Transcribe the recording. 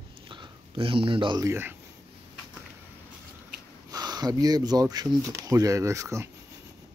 तो ये हमने डाल दिया है। अब ये एब्जॉर्प्शन हो जाएगा इसका।